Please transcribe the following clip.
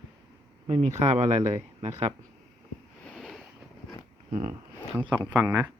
ไม่มีคราบอะไรเลยนะครับ ทั้งสองฝั่งนะ